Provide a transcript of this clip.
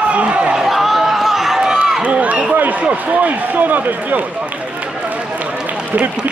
Ну, куда еще? Что еще надо сделать?